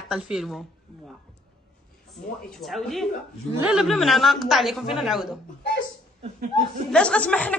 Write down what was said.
الفيلم. تعاودي؟ لا لا، بلا ما نقطع عليكم، فينا نعاودو. علاش غتمحنك؟